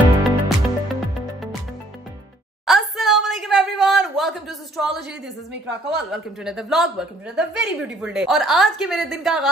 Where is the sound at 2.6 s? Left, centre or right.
Centre.